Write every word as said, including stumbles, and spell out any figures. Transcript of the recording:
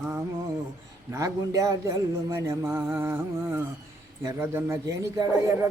నా గుండె జల్లు మనమా, ఎర్రదొన్న చేనికాడ ఎర్ర.